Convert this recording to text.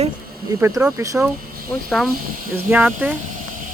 І Петро пішов ось там зняти.